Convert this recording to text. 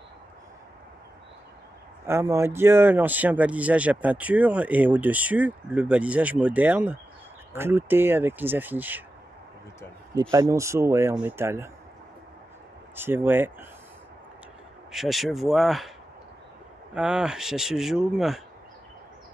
Ah mon Dieu, l'ancien balisage à peinture et au-dessus, le balisage moderne, clouté avec les affiches. En métal. Les panneaux ouais, en métal. C'est vrai. Ça se voit. Ah, ça se zoome.